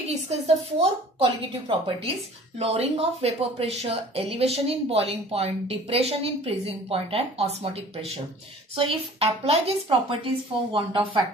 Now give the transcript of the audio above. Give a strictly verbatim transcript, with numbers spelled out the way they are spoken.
Discuss the four colligative properties: lowering of vapor pressure, elevation in boiling point, depression in freezing point and osmotic pressure. So if apply these properties for van't Hoff factor.